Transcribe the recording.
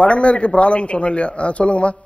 வடமேற்கு ப்ராப்ளம் சொன்னேன் இல்லையா? சொல்லுங்கம்மா.